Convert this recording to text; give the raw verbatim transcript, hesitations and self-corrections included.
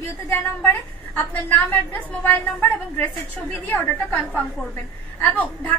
ভিডিওতে দেওয়া নাম্বারে আপনার নাম, address, mobile number এবং ড্রেসের ছবি দিয়ে অর্ডারটা কনফার্ম করবেন। এবং ঢাকা।